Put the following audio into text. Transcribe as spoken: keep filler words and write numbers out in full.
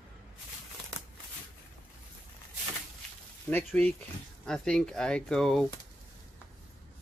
Next week I think I go.